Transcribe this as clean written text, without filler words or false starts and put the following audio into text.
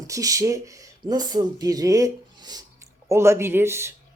Kişi nasıl biri olabilir?